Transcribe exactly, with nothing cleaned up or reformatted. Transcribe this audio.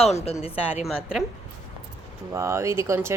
ఉంటుంది శారీ మాత్రం. వావ్, ఇది కొంచెం.